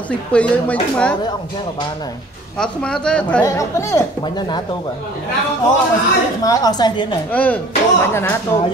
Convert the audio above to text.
ស៊ី2ហើយមិនស្មើ ទេអង្គចេះក៏បានដែរ អត់ស្មើទេថៃ អត់ទេ មិញនៅណាទូក អូស្មើអស់សេះទៀតណា អឺ មិញនៅណាទូក?